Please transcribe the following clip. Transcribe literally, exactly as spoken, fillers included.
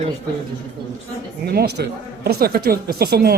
Не можете? Просто я хотів стосовно.